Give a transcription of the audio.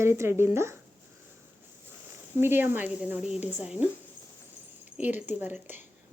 ಥ್ರೆಡ್ಡಿಂದ medium ಆಗಿದೆ ನೋಡಿ ಈ ಡಿಸೈನು. ಈ ರೀತಿ ಬರುತ್ತೆ.